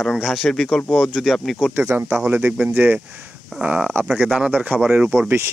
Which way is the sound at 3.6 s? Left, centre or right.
Centre.